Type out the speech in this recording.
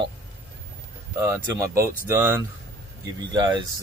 Until my boat's done. Give you guys